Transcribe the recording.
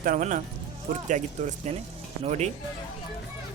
ದೇವಸ್ಥಾನವನ್ನು ಪೂರ್ತಿಯಾಗಿ ತೋರಿಸ್ತೇನೆ ನೋಡಿ.